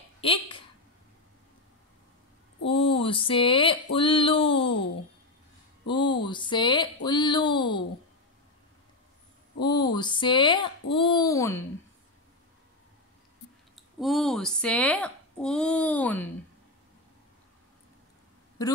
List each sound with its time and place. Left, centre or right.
0.2 s speech: centre
2.7 s a sound: centre
5.9 s a sound: centre
9.6 s babbling: centre
13.7 s speech: centre
18.6 s a woman's voice: centre